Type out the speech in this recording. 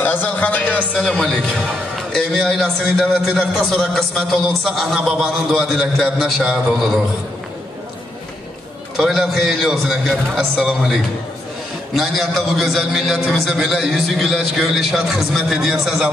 Əzəlxan aka, assalamu aleyküm. Emi ailesini dəvət edəkdən sonra qismət olursa ana babanın dua diləklərinə şahid oluruq. Toylar xeyirli olsun aka. Assalamu aleyküm. Nəniyatda bu gözəl millətimizə belə yüzü güləç, gönlü şad xidmət edirsəniz.